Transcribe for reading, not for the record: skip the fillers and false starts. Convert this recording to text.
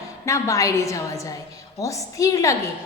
না বাইরে যাওয়া যায়, অস্থির লাগে।